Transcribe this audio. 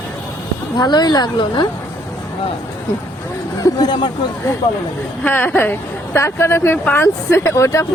ভালোই লাগলো না? হ্যাঁ, আমার খুব ভালো লাগে। হ্যাঁ, তার কারণে পাঁচ ওটা।